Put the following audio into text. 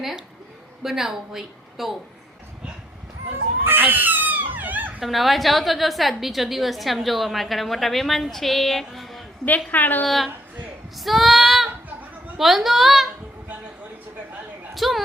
બનાવવો હોય તો. તમને અવાજ આવતો જ હશે. આજ બીજો દિવસ છે. આમ જોવા ઘરે મોટા મહેમાન છે. દેખાડો. શું બોલ દો? શું?